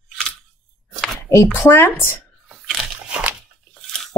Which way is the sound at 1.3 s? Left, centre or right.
Left.